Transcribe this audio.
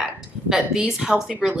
That these healthy relationships